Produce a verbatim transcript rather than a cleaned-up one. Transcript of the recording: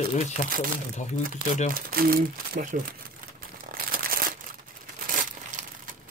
There is chocolate ones and toffee we could still do. Mm, massive.